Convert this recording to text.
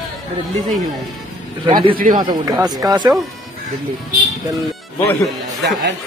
मैं दिल्ली से ही हूँ। खिचड़ी भाषा बोल। कहाँ से हो? दिल्ली। बोल।